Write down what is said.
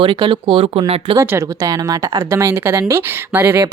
కోరికలు కోరుకున్నట్లుగా జరుగుతాయన్నమాట. అర్థమైంది కదండి. మరి రేపు.